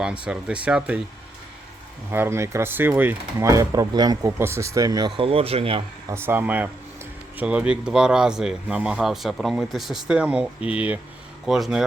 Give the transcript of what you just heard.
Lancer 10. Гарний, красивий, має проблемку по системі охолодження, а саме чоловік два рази намагався промити систему і кожний